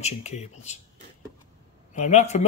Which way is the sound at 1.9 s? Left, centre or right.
Left.